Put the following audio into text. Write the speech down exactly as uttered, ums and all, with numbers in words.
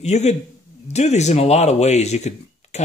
You could do these in a lot of ways. You could